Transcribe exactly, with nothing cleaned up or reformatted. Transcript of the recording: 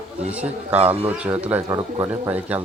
తీసి కాళ్ళు చేతులు అవి కడుక్కొని పైకి.